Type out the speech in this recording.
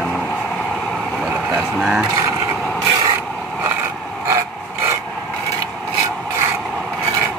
Lalatas na.